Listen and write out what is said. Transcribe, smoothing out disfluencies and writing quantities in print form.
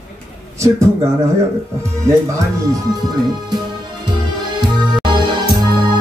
슬픈 거 하나 해야겠다. 내 마음이 슬프네.